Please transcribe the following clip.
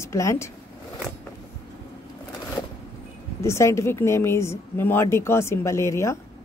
Plant. The scientific name is Momordica cymbalaria.